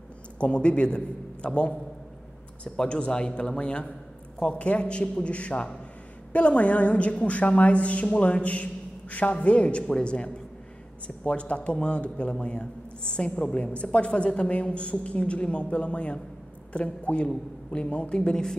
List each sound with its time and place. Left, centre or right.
0.4 s a woman's voice: left